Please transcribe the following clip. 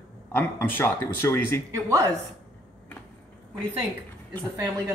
I'm shocked. It was so easy. It was. What do you think? Is the family going